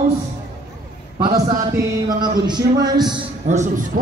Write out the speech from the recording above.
Para sa ating mga consumers or subscribers.